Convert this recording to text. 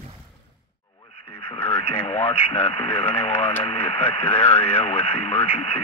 Whiskey for the Hurricane WatchNet. Do we have anyone in the affected area with emergency